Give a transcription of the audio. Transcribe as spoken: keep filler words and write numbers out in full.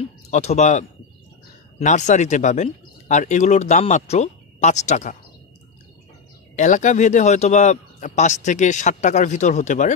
অথবা নার্সারিতে পাবেন। আর এগুলোর দাম মাত্র পাঁচ টাকা। এলাকা ভেদে হয়তোবা পাঁচ থেকে ষাট টাকার ভিতর হতে পারে।